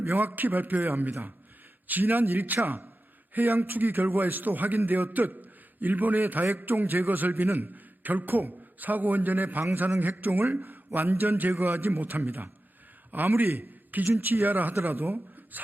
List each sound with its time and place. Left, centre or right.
0.0 s a man's voice: right